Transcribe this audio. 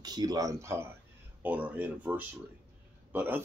Key lime pie on our anniversary. But other